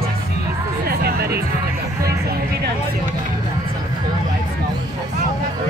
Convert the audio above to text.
Just a second, buddy. Hopefully soon will be done soon.